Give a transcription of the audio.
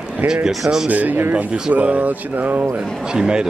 Here And she gets to see it and on display. Quilt, you know, and she made